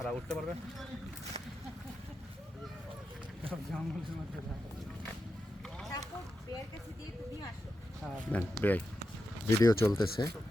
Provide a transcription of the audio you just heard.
উঠতে পারবে। ভিডিও চলতেছে।